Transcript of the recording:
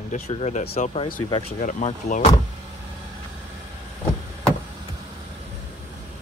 Disregard that sell price. We've actually got it marked lower.